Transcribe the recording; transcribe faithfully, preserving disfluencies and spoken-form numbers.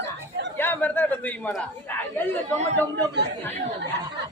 ஏன் மிருதங்கத்தை தூக்கி போறா? எதுக்கு தொங்க தொங்க தொங்க?